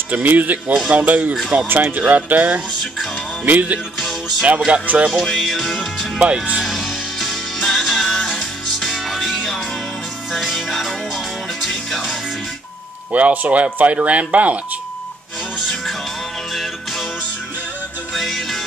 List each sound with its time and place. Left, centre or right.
0.1 s speech: right
5.1 s music: centre
6.1 s speech: right
6.6 s music: centre
13.1 s speech: right
18.1 s music: centre